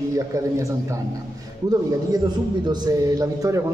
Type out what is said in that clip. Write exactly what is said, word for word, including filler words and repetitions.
Accademia Sant'Anna. Ludovica, ti chiedo subito se la vittoria